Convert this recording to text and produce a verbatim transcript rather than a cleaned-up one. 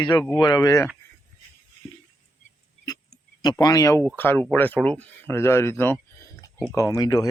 જો ગુવાર હવે પાણી આવું ખારું પડે થોડું, એટલે જો આ રીતનો ફૂકાવા માંડ્યો છે.